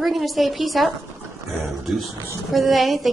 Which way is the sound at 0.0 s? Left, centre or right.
Centre.